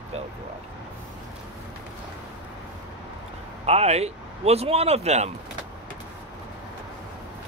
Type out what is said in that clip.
Belgrade. I was one of them.